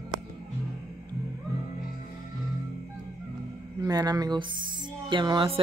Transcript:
Vean, amigos, ya me voy a hacer.